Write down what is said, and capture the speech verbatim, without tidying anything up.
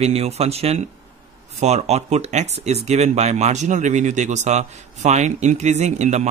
Revenue function for output X is given by marginal revenue दिएको छ। Find increasing in the.